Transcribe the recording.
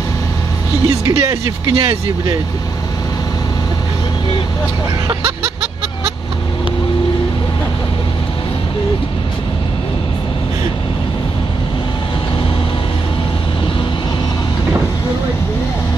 Из грязи в князи, блядь.